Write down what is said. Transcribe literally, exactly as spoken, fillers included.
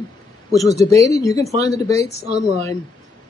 which was debated. You can find the debates online.